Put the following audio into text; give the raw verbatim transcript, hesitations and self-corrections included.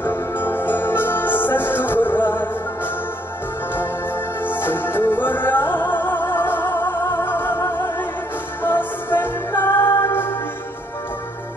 Se tu vorrai, se tu vorrai aspettarmi.